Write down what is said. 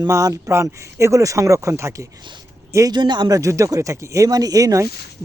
মান, প্রাণ এগুলো সংরক্ষণ থাকে। এই জন্য আমরা যুদ্ধ করে থাকি। এই মানে এই নয়।